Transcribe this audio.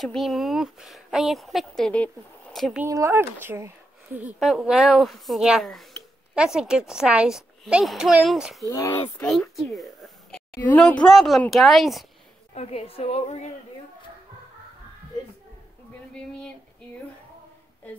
I expected it to be larger. But well, yeah, that's a good size. Thanks, twins. Yes, thank you. No problem, guys. Okay, so what we're gonna do is gonna be me and you.